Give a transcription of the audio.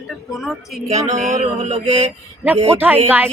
কোনো চিহ্ন নেই কেন ওর হলো গিয়ে না, কোথায় গায়ে?